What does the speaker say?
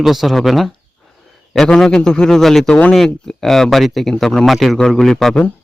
বছর হবে না, এখনো কিন্তু ফিরোজ আলীতে অনেক বাড়িতে কিন্তু আপনার মাটির ঘরগুলি পাবেন।